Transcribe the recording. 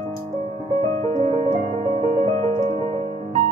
(no speech)